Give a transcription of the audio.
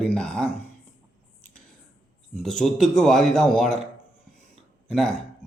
அப்படின்னா, இந்த சொத்துக்கு வாதி தான் ஓனர். என்ன?